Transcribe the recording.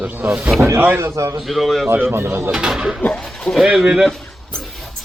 Saat Bir ola yazıyor. Açmadım zaten. Evet beyler.